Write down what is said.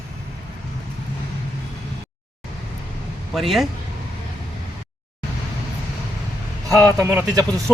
पर्याय? हा, आता मला तिच्यापासून.